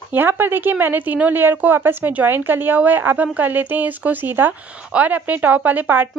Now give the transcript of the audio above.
यहाँ पर देखिए मैंने तीनों लेयर को आपस में ज्वाइन कर लिया हुआ है। अब हम कर लेते हैं इसको सीधा और अपने टॉप वाले पार्ट में।